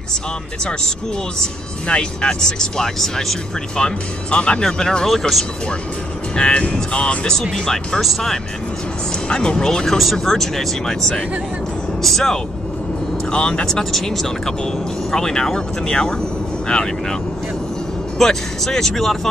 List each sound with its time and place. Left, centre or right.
1.4 s speech: centre
3.7 s speech: centre
6.3 s speech: centre
7.5 s speech: centre
9.3 s speech: centre
13.3 s speech: left
13.7 s speech: centre
18.2 s speech: centre